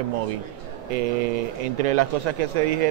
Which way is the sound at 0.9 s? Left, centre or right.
Right.